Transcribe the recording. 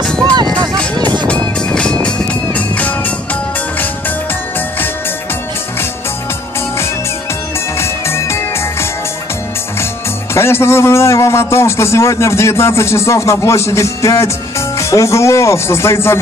Конечно, напоминаю вам о том, что сегодня в 19 часов на площади 5 углов состоится.